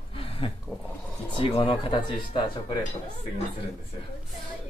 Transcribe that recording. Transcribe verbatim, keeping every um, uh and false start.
こういちごの形したチョコレートが出現するんですよ。